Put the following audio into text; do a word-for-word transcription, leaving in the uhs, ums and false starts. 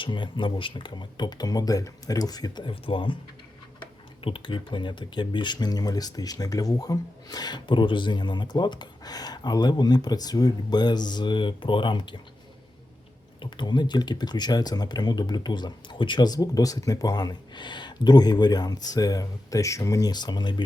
Навушниками. Тобто модель RealFit F два. Тут кріплення таке більш мінімалістичне для вуха, прорезинена накладка, але вони працюють без програмки. Тобто вони тільки підключаються напряму до Bluetooth. Хоча звук досить непоганий. Другий варіант — це те, що мені саме найбільше.